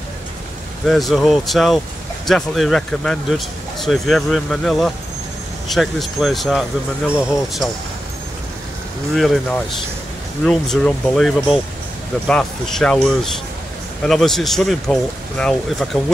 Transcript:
There's the hotel, definitely recommended. So if you're ever in Manila, check this place out, the Manila Hotel. Really nice. Rooms are unbelievable. The bath, the showers, and obviously swimming pool. Now, if I can